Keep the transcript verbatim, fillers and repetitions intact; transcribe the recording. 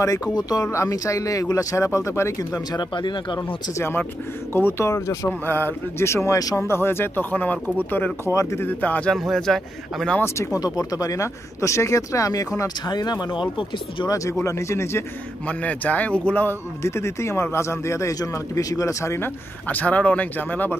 আর এই কবুতর আমি চাইলে এগুলা ছেঁড়া পালতে পারি, কিন্তু আমি ছেঁড়া পালি না। কারণ হচ্ছে যে আমার কবুতর যে সময় সন্ধ্যা হয়ে যায় তখন আমার কবুতরের খোয়ার দিতে দিতে আজান হয়ে যায়, আমি নামাজ ঠিক মতো পড়তে পারি না। তো সেক্ষেত্রে আমি এখন আর ছাড়ি না, মানে অল্প কিছু জোড়া যেগুলো নিজে নিজে মানে যায় ওগুলো দিতে দিতেই আমার আজান দিয়ে দেয়, এই জন্য আর কি বেশি করে ছাড়ি না। আর ছাড়ারও অনেক ঝামেলা।